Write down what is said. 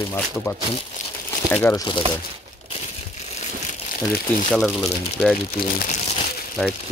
মাত্র পাচ্ছেন 1100 টাকায়। এই যে পিঙ্ক কালারগুলো দেখেন, পেঁয়াজি পিঙ্ক, লাইট।